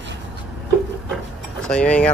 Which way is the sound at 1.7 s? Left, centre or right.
Centre.